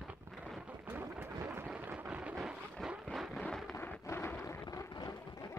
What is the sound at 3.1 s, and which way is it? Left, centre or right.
Vehicle, centre.